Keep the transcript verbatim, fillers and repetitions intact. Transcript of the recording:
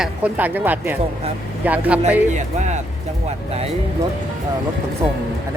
คนต่างจังหวัดเนี่ย ส่งครับ อยากขับไป ดูรายละเอียดว่าจังหวัดไหนรถเอ่อรถขนส่งอัน